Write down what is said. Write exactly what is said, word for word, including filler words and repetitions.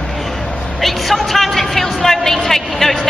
It, sometimes it feels lonely taking those